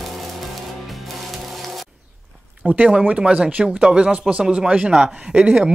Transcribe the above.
O termo é muito mais antigo que talvez nós possamos imaginar. Ele